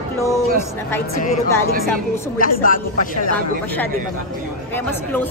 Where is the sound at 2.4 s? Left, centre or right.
Left.